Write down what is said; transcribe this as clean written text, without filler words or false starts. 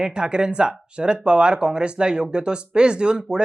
ठाकरेंचा. शरद पवार काँग्रेसला योग्य तो स्पेस देऊन पुढे.